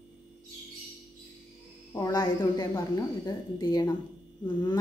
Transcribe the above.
ഹോളായതുകൊണ്ട് ഞാൻ പറഞ്ഞു ഇത് എന്ത് ചെയ്യണം, നന്നായി.